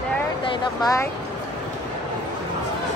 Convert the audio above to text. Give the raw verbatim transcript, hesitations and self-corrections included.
There, dynamite.